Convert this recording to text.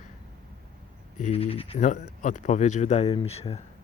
I no, odpowiedź wydaje mi się